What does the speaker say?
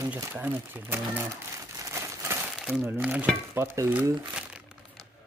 Lub ntsag qab no ces zoo li no, lub no lub nyob ntsag pob tw.